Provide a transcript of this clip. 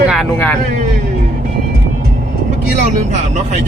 งานดูงาน เมื่อกี้เราลืมถามเนาะใคร